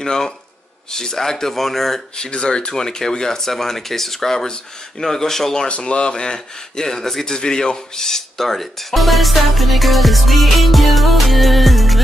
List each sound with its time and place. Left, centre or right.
0.0 s speech: centre
2.1 s speech: centre
5.7 s speech: left; by 7.3 s centre
7.3 s speech: centre